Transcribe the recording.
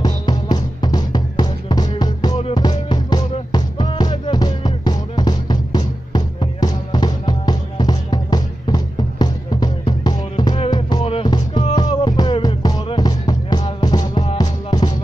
La la. Wij zijn PW voor de, PW voor de, wij zijn PW voor de. Ja la la la la la la. Wij zijn PW voor de, PW voor de, go PW voor de. Ja la la la la la.